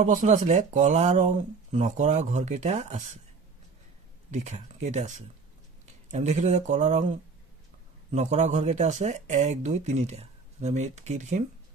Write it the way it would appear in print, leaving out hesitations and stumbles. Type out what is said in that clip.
প্ৰশ্নটো আছিলে, কলা ৰং নকৰা ঘৰ কেইটা আছে লিখা, কেইটা আছে? আমি দেখিলো যে কলা ৰং নকৰা ঘৰ কেইটা আছে 1, 2, 3টা। আমি কি লিখিম?